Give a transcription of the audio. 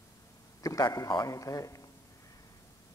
Chúng ta cũng hỏi như thế.